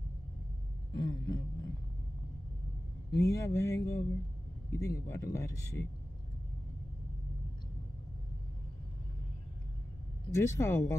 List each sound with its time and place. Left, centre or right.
0.9 s speech: centre
3.1 s speech: centre
10.3 s speech: centre